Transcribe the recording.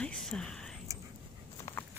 Side.